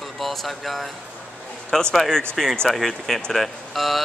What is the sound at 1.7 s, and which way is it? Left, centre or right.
A man's voice, centre.